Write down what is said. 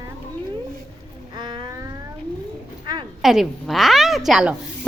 આમ આમ. અરે વાહ, ચાલો.